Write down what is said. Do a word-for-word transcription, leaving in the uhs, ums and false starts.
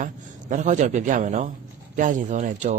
နောက်တစ်ခေါက်ကျွန်တော်ပြပြမယ်နော်။ပြချင်စောနဲ့ကြော်။